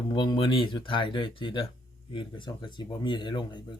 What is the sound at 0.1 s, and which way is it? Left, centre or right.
Speech, centre.